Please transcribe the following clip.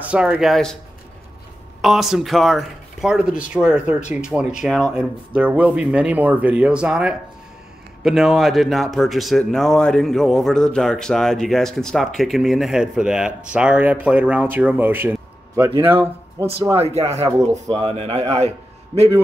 Sorry, guys. Awesome car. Part of the Destroyer 1320 channel, and there will be many more videos on it. But no, I did not purchase it. No, I didn't go over to the dark side. You guys can stop kicking me in the head for that. Sorry I played around with your emotions. But you know, once in a while you gotta have a little fun, and I maybe.